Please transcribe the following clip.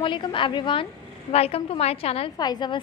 Assalamualaikum everyone, welcome to my channel Faiza.